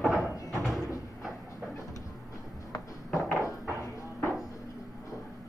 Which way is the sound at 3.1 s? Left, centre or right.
Centre.